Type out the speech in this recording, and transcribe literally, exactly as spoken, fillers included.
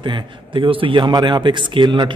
हैं। देखिए दोस्तों, ये हमारे यहाँ पे एक स्केल नट।